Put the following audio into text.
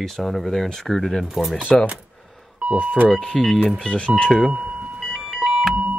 Piece on over there and screwed it in for me. So we'll throw a key in position 2.